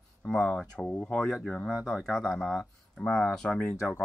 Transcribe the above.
咁啊，儲開一樣啦，都係加大碼。咁啊，上面就講。